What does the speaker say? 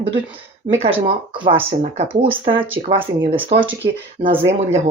Будуть, ми кажемо, квашена капуста чи квасені листочки на зиму для.